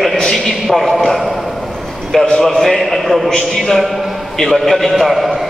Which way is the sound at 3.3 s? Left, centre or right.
Centre.